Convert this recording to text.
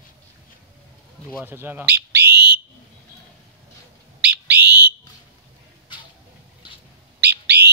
Dua saja Kang.